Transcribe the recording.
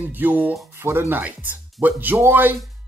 Endure for the night. But joy